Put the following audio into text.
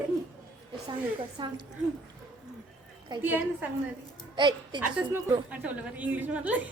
सांग का, सांग. ती आहे ना सांगणारी. ए, आताच नको आठवलं बरं इंग्लिश मधलं.